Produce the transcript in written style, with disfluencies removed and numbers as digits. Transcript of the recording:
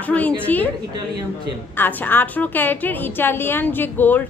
18 ইঞ্চি। Italian chain. আচ্ছা, 18 ক্যারেটের Italian যে গোল্ড।